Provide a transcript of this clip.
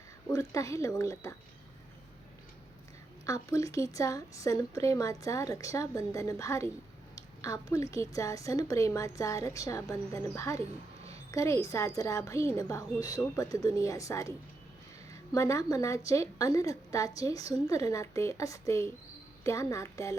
वृत्त आहे लवंगलता. आपुलकीचा सण प्रेमाचा रक्षाबंधन भारी, आपुलकीचा सण प्रेमाचा रक्षाबंधन भारी, करे साजरा बहीण भाऊ सोबत दुनिया सारी. मनामनाचे अन रक्ताचे सुंदर नाते असते, त्या नात्याला.